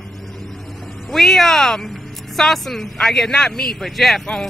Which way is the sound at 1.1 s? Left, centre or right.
Centre.